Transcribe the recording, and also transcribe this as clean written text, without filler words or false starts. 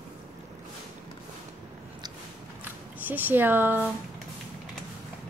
谢谢哦。